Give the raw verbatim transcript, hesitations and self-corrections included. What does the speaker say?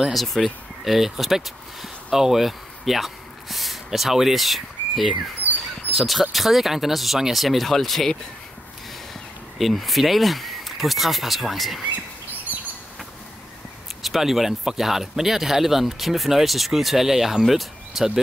Er selvfølgelig øh, respekt. Og øh, ja, that's how it is. Øh, så tre- tredje gang den her sæson, jeg ser mit hold tabe en finale på strafsparkskonkurrence. Spørg lige, hvordan fuck jeg har det. Men ja, det har aldrig været en kæmpe fornøjelse. Skud til alle jer, jeg har mødt, taget.